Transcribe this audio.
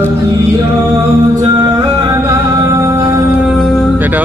এটা।